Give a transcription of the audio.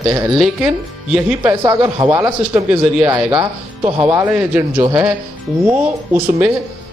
हैं। लेकिन यही पैसा अगर हवाला सिस्टम के जरिए आएगा तो हवाला एजेंट जो है वो उसमें